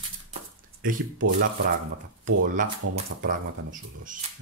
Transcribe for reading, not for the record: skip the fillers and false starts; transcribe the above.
Έχει πολλά πράγματα, πολλά όμορφα πράγματα να σου δώσει.